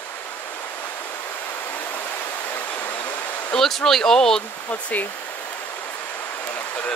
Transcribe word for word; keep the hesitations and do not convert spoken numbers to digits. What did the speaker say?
It looks really old. Let's see.